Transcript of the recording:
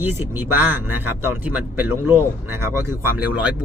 120 มีบ้างนะครับ ตอนที่มันเป็นโล่งๆนะครับ ก็คือความเร็ว100